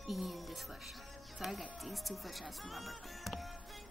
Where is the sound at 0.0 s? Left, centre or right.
Centre.